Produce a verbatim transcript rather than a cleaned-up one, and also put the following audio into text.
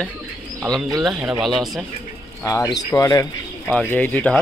আলহামদুলিল্লাহ এরা ভালো আছে। আর স্কোয়াডের আর যে এই দুইটা হাঁস।